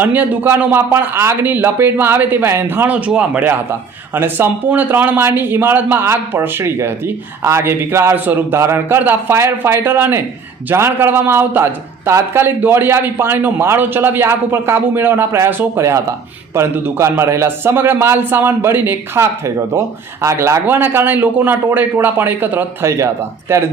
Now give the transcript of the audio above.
અન્ય દુકાનોમાં પણ આગની લપેટમાં આવે તેવા એંધાણો જોવા મળ્યા હતા અને સંપૂર્ણ ત્રણ માળની ઇમારતમાં આગ પ્રસરી ગઈ હતી. આગે વિકરાળ સ્વરૂપ ધારણ કરતા ફાયર ફાઇટર અને જાણ કરવામાં આવતા જ તાત્કાલિક દોડી આવી પાણીનો માળો ચલાવી આગ ઉપર કાબુ મેળવવાના પ્રયાસો કર્યા હતા, પરંતુ દુકાનમાં રહેલા સમગ્ર માલ સામાન બળીને ખાખ થઈ ગયો હતો. આગ લાગવાના કારણે લોકોના ટોળે ટોળા પણ એકત્ર થઈ ગયા હતા. ત્યારે